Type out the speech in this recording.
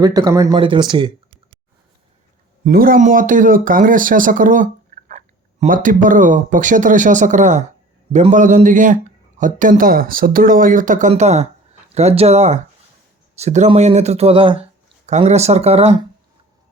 ದಯವಿಟ್ಟು ಕಮೆಂಟ್ ಮಾಡಿ ತಿಳಿಸಿ. 135 ಕಾಂಗ್ರೆಸ್ ಶಾಸಕರು ಮತ್ತಿಬ್ಬರು ಪಕ್ಷೇತರ ಶಾಸಕರ ಬೆಂಬಲದೊಂದಿಗೆ ಅತ್ಯಂತ ಸದೃಢವಾಗಿರ್ತಕ್ಕಂಥ ರಾಜ್ಯದ ಸಿದ್ದರಾಮಯ್ಯ ನೇತೃತ್ವದ ಕಾಂಗ್ರೆಸ್ ಸರ್ಕಾರ.